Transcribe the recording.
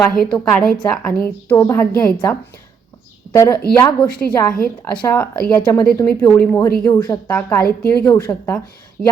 आहे तो काढायचा आणि तो भाग घ्यायचा. तर या गोष्टी ज्या आहेत अशा याच्यामध्ये तुम्ही पिवळी मोहरी घेऊ शकता, काळे तीळ घेऊ शकता. या.